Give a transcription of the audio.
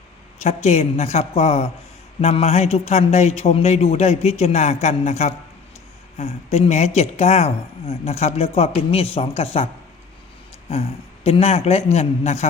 ชัดเจนนะครับ ก็ นำมาให้ทุกท่านได้ชมได้ดูได้พิจารณากันนะครับ เป็นแหม79นะครับ แล้วก็เป็นมีดสองกษัตริย์ เป็นนาคและเงินนะครับ